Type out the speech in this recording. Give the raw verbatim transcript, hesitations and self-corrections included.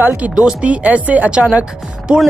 साल की दोस्ती ऐसे अचानक पूर्ण।